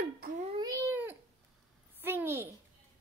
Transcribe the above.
Green thingy.